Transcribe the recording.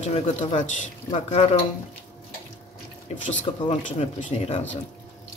Będziemy gotować makaron i wszystko połączymy później razem.